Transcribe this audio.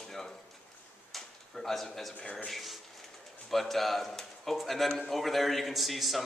You know, as a parish. But and then over there you can see some.